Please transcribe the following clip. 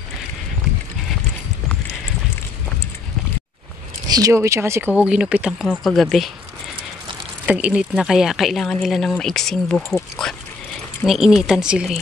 Si Joey tsaka si Coco ginupitan ko kagabi. Tag-init na kaya kailangan nila ng maiksing buhok. Naiinitan sila eh.